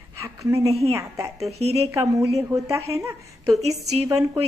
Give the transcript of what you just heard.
हक में नहीं आता। तो हीरे का मूल्य होता है ना, तो इस जीवन को।